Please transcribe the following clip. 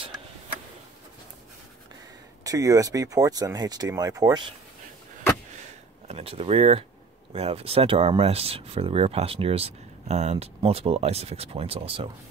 Two USB ports and HDMI port. And into the rear we have center armrest for the rear passengers and multiple ISOFIX points also.